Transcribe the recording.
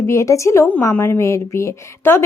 বিয়েটা ছিল মামার মেয়ের বিয়ে। তবে।